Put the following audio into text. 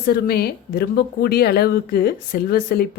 விரும்பக்கூடிய அளவுக்கு செல்வ செழிப்பு.